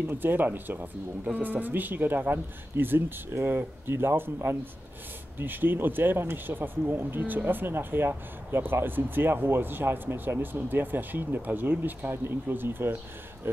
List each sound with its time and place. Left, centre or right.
0.1 s speech: right
5.4 s speech: right